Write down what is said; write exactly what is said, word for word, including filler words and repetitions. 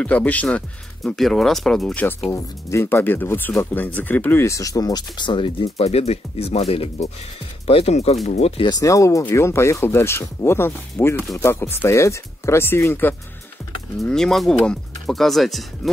Обычно, ну, первый раз, правда, участвовал в День Победы. Вот сюда куда-нибудь закреплю, если что, можете посмотреть, День Победы из моделек был. Поэтому, как бы, вот, я снял его, и он поехал дальше. Вот он будет вот так вот стоять красивенько. Не могу вам показать, ну,